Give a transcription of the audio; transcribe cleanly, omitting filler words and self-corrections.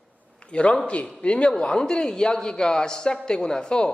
열왕기, 일명 왕들의 이야기가 시작되고 나서